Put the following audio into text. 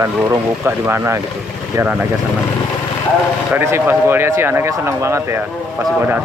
Burung buka di mana gitu, biar anaknya seneng. Tadi sih pas gue lihat sih anaknya seneng banget ya. Pas gue datang.